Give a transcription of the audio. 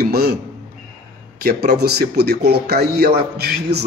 Imã, que é para você poder colocar e ela deslizar.